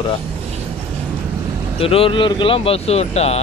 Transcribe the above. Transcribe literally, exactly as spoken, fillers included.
திருவள்ளூருக்கெல்லாம் bus விட்டால்.